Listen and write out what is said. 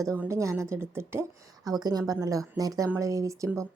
അതുകൊണ്ട് ഞാനതെടുത്തിട്ട് അവൾക്ക് ഞാൻ പറഞ്ഞല്ലോ നേരത്തെ നമ്മൾ വേവിക്കുമ്പം.